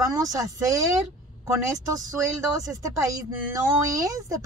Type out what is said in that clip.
Vamos a hacer con estos sueldos? Este país no es de